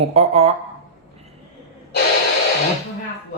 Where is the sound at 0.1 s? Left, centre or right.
Centre.